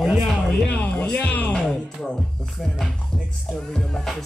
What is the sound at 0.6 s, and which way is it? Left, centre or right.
Speech, left.